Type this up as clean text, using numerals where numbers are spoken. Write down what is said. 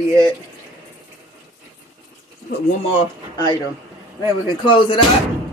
Yet. Put one more item. Then we can close it up.